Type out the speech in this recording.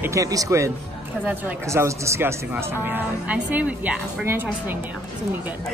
It can't be squid. Because that's really gross. Because that was disgusting last time we had it. I say, we're going to try something new. It's going to be good.